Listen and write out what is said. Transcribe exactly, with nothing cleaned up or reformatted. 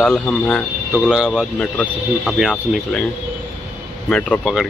फिलहाल हम हैं तुगलकाबाद मेट्रो स्टेशन, अब यहाँ से निकलेंगे मेट्रो पकड़।